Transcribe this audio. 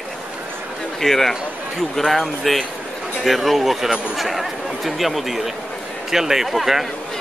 Era più grande del rogo che l'ha bruciato. Intendiamo dire che all'epoca